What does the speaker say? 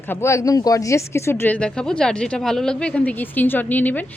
দেখাবো একদম গর্জিয়াস কিছু ড্রেস দেখাবো, যার যেটা ভালো লাগবে এখান থেকে স্ক্রিনশট নিয়ে নেবেন।